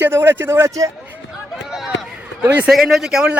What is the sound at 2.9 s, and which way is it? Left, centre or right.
Speech, centre.